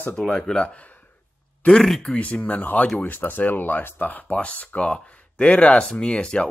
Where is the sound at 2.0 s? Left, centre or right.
Left.